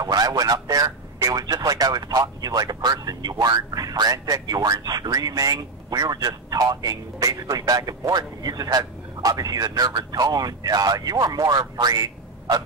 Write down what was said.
When I went up there, it was just like I was talking to you like a person. You weren't frantic. You weren't screaming. We were just talking basically back and forth. You just had, obviously, the nervous tone. You were more afraid of